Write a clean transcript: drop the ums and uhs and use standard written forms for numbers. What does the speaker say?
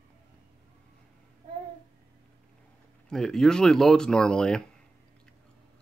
It usually loads normally.